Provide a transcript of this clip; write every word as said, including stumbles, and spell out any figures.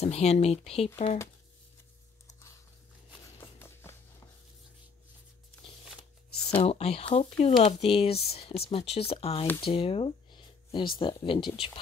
Some handmade paper. So I hope you love these as much as I do. There's the vintage.